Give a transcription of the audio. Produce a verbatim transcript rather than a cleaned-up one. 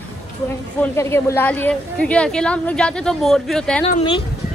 Phone करके बुला लिए, क्योंकि अकेला हम लोग जाते तो बोर भी होता है ना अम्मी।